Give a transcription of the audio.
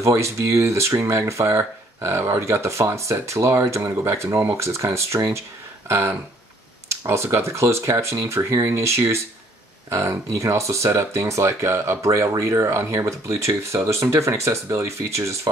VoiceView, the screen magnifier. I've already got the font set to large. I'm going to go back to normal because it's kind of strange. Also got the closed captioning for hearing issues. You can also set up things like a braille reader on here with a Bluetooth. So there's some different accessibility features as far